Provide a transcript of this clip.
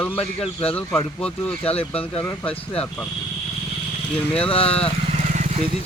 మటుకు ప్రజలు పడిపోతూ చాలా ఇబ్బందికరమైన పరిస్థితి ఏర్పడుతుంది. దీని మీద చర్య.